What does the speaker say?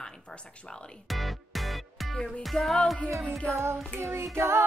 For our sexuality. Here we go, here we go, here we go.